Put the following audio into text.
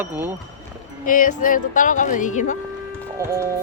하고. ASL도 따라가면 이기나? 어.